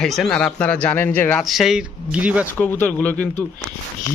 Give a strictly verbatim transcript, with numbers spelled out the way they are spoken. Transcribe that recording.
খাইছেন। আর আপনারা জানেন যে রাজশাহীর গিরিবাজ কবুতরগুলো কিন্তু।